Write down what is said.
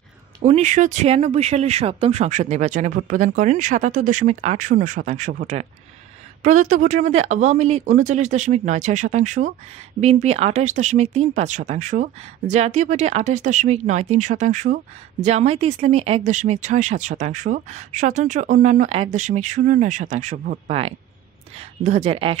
1996 সালের সপ্তম সংসদ নির্বাচনে ভোট প্রদান করেন 77.80% ভোটার। প্রদত্ত ভোটের মধ্যে আওয়ামী লীগ 39.96%, বিএনপি 28.35%, জাতীয় পার্টি 28.93%, জামায়াতে ইসলামী 1.67%, স্বতন্ত্র অন্যান্য 1.09% ভোট পায়। 2001।